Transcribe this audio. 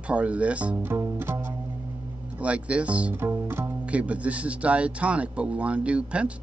Part of this, like this. Okay, but this is diatonic, but we want to do pentatonic.